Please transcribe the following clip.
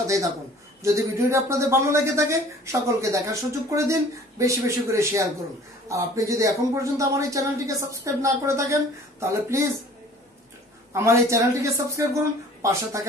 সাথেই থাকুন। যদি ভিডিওটি আপনাদের ভালো লেগে থাকে সকলকে দেখার সুযোগ করে দিন, বেশি বেশি করে শেয়ার করুন। আর আপনি যদি এখন পর্যন্ত আমার এই চ্যানেলটিকে সাবস্ক্রাইব না করে থাকেন তাহলে প্লিজ আমার এই চ্যানেলটিকে সাবস্ক্রাইব করুন, পাশে থাকা।